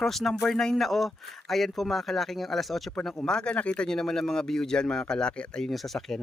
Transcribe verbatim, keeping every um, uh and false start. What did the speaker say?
Cross number nine na oh. Ayan po mga kalaki, ngayong alas otso po ng umaga. Nakita nyo naman ang mga view dyan mga kalaki at ayun yung sasakyan.